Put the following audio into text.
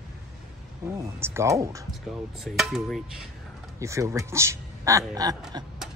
Oh, it's gold. It's gold, so you feel rich. You feel rich. Yeah.